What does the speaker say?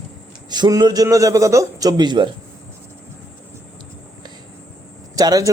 শূন্যর জন্য যাবে কত? 24 বার। চারের জন্য।